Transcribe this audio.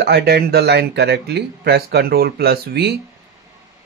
Ident the line correctly. Press Ctrl plus V.